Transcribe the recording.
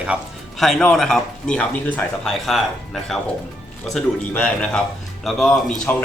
ครับภายนอกนะครับนี่ครับนี่คือสายสะพายข้างนะครับผมวัสดุดีมากนะครับ แล้วก็มีช่อง